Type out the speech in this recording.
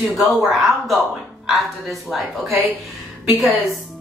To go where I'm going after this life, okay? Because